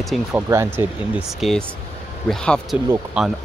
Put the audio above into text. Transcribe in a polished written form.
Anything for granted in this case. We have to look on